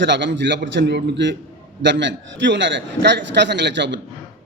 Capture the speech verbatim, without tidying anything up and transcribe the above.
आगामी जिल्हा परिषद निवडणुकी दरम्यान ती होणार आहे, काय काय सांगाल याच्याबाबत?